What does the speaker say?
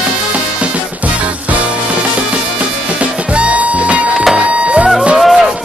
(no speech)